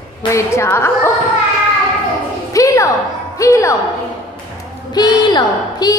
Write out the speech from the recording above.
Great job. Oh. Pillow, pillow, pillow, P.